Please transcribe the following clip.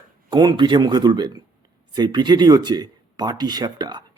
কোন পিঠে মুখে তুলবেন? সেই পিঠেটি হচ্ছে পাটি সাপটা।